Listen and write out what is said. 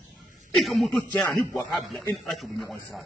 E ka moto tiɲɛna ani Buwa k'a bila e ni Ala cɛ u bɛ ɲɔgɔn sira.